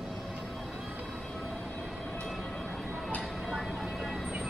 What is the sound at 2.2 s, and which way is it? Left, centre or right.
Vehicle, centre.